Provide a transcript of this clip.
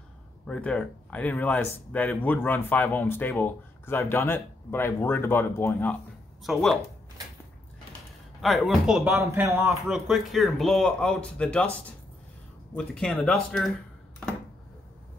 Right there. I didn't realize that it would run 5 ohm stable because I've done it, but I've worried about it blowing up. So it will. All right, we're gonna pull the bottom panel off real quick here and blow out the dust with the can of duster.